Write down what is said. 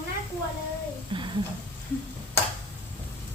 น่ากลัวเลย